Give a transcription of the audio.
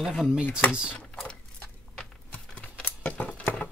11 meters.